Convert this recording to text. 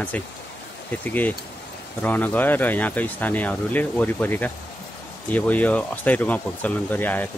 चाहिँ त्यत्तिकै रहन गयो र यहाँको स्थानीयहरूले वरिपरिका यो अस्थायी रूपमा भोगचलन गरी आएको।